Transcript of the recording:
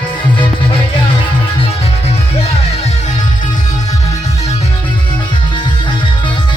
પણ અહીંયા.